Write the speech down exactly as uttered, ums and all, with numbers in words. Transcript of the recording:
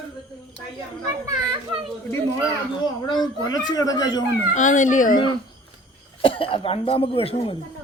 എടി മോളെ, അതോ അവിടെ കൊലച്ച് കിടക്കാ ചുമന്ന്. ആണല്ലയോ? കണ്ടാ നമുക്ക് വിഷമം വരും.